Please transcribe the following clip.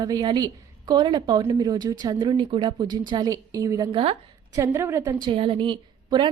వేయాలి. కోరల పౌర్ణమి రోజు చంద్రుణ్ణి కూడా పూజించాలి. ఈ విధంగా చంద్రవ్రతం చేయాలని పురాణ.